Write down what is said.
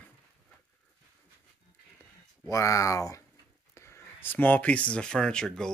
Wow. Small pieces of furniture galore.